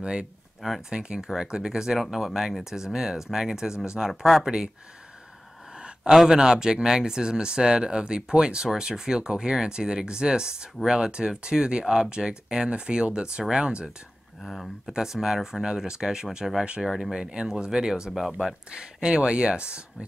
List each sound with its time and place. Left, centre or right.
0.0 s speech: centre
0.6 s speech: centre
0.9 s speech: centre
5.8 s speech: centre
14.4 s speech: centre
14.9 s speech: centre